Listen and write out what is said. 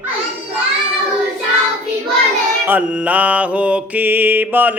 আল্লাহ কি বলে?